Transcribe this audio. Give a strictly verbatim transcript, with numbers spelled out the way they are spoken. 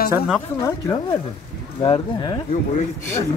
Sen ne yaptın lan? Kilo mu verdin? Verdi. He? Yok, oraya gitti.